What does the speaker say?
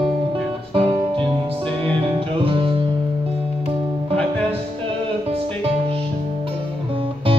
And I stopped in San Antonio. I passed up the station.